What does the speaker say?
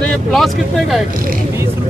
ये प्लास कितने का है?